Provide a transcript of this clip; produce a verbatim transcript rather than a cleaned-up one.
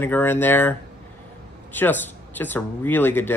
Vinegar in there. Just, just a really good dish.